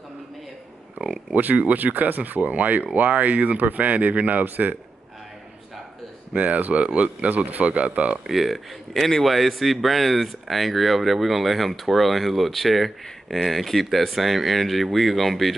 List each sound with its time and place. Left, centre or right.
1.0 s speech: centre
1.3 s speech: right
6.3 s speech: right
8.3 s a man's voice: centre